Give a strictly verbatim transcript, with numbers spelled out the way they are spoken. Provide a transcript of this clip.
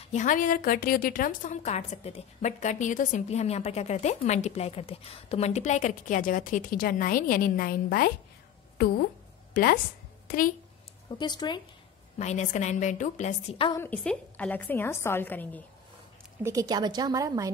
यहाँ भी अगर कट रही होती टर्म्स तो हम काट सकते थे, बट कट नहीं रही तो सिंपली हम यहाँ पर क्या करते हैं, मल्टीप्लाई करते हैं। तो मल्टीप्लाई करके क्या आ जाएगा, थ्री थ्री जा नाइन, यानी nine by two plus three. Okay student, minus का nine by two plus three. अब हम इसे अलग से यहाँ सॉल्व करेंगे। देखिए क्या बचा हमारा, माइनस।